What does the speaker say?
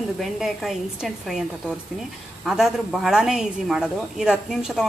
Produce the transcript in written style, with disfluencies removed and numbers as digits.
ಒಂದು ಬೆಂಡೆಕಾಯಿ instant fry ಅಂತ ತೋರಿಸ್ತೀನಿ. ಅದಾದರೂ ಬಹಳನೇ ಈಸಿ ಮಾಡೋದು. ಇದು 10 ನಿಮಿಷ.